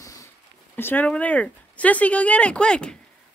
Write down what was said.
It's right over there. Sissy, go get it, quick!